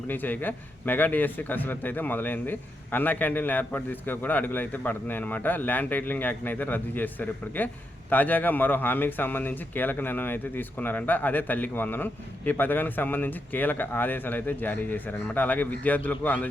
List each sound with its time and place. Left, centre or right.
0.1 s a man's voice: centre